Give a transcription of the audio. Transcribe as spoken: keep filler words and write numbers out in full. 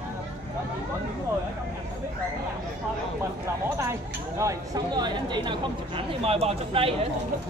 Đó chỉ có những người ở trong ngành mới biết được, mới làm được thôi, còn mình là bó tay. Rồi xong rồi, anh chị nào không chụp ảnh thì mời vào trong đây để thưởng thức.